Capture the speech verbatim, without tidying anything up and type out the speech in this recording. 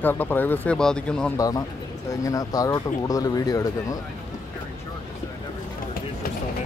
ആൾക്കാരുടെ പ്രൈവസിയെ ബാധിക്കുന്നതുകൊണ്ടാണ് ഇങ്ങനെ താഴോട്ട് കൂടുതൽ വീഡിയോ എടുക്കുന്നത്.